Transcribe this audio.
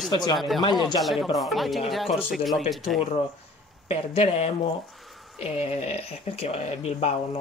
Stazione, maglia gialla che però nel corso dell'Open Tour perderemo, perché Bilbao.